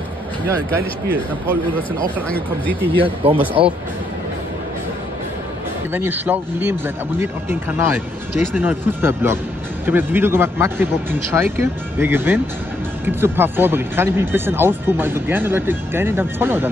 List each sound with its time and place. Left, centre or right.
0.5 s speech: centre
2.2 s speech: centre
3.0 s speech: centre
5.9 s speech: centre